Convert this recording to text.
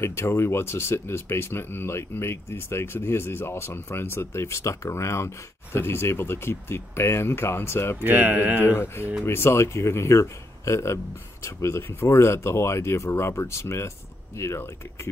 And Toby wants to sit in his basement and like make these things, and he has these awesome friends that they've stuck around that he's able to keep the band concept and do it. I mean, it's not like you're going to hear. I'm totally looking forward to that. The whole idea for Robert Smith, you know, like